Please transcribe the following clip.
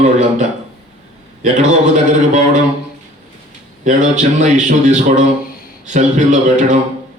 వాళ్ళంతా ఎక్కడికో ఒక దగ్గరికి పోవడం, ఏడో చిన్న ఇష్యూ తీసుకోవడం, సెల్ఫీల్లో పెట్టడం.